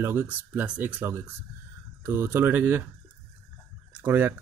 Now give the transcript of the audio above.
Log x plus x log x. তো চলো এটাকে করা যাক।